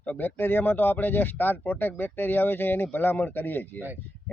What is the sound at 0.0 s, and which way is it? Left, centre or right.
Speech, left.